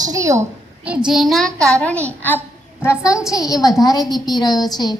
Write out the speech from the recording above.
શ્રીઓ કે જેના કારણે આ પ્રસંગ છે એ વધારે દીપી રહ્યો છે.